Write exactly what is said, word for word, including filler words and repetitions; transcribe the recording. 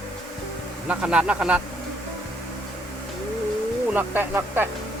นักขนาดนักขนาด โอ้นักแตะนักแตะ